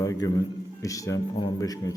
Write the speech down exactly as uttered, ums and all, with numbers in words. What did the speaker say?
Gömün. İşlem on on beş gün.